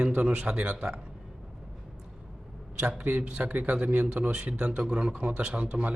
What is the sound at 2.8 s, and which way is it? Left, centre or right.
A man's voice, right.